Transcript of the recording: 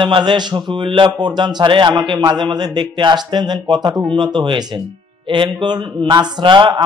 মাঝে শফিউল্লাহ প্রধান স্যারে আমাকে মাঝে মাঝে দেখতে আসতেন যে কথাটু উন্নত হয়েছেন। এখানকার নার্সরা।